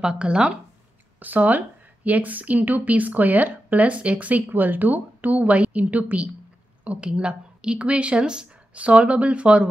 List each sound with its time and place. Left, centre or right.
0.0 s speech: right
1.2 s a woman's voice: right
8.7 s speech: right